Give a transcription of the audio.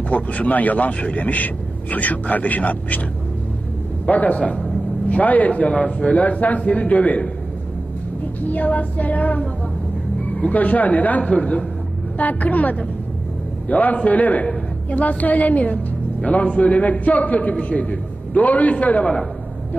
Korkusundan yalan söylemiş, suçu kardeşine atmıştı. Bak Hasan, şayet yalan söylersen seni döverim. Peki yalan söylemem baba. Bu kaşağı neden kırdın? Ben kırmadım. Yalan söyleme. Yalan söylemiyorum. Yalan söylemek çok kötü bir şeydir. Doğruyu söyle bana.